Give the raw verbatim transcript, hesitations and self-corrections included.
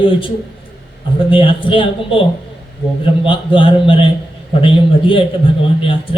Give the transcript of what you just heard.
ചോദിച്ചു. അവിടുന്ന് യാത്രയാകുമ്പോൾ ഗോപുരം ദ്വാരം വരെ കൊടയും വടിയായിട്ട് ഭഗവാൻ യാത്ര.